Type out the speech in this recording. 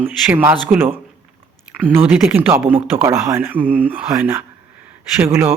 সেই মাছগুলো নদীতে কিন্তু অবমুক্ত করা হয় না, সেগুলো।